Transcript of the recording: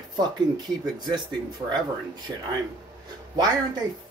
Fucking keep existing forever and shit. Why aren't they